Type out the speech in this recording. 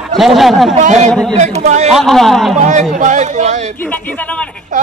Sir, sir. Kumain, kumain. Ah, kumain. Kumain, kumain, kumain. Kita-kita naman eh.